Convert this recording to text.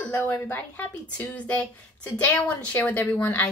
Hello everybody, happy Tuesday. Today I want to share with everyone I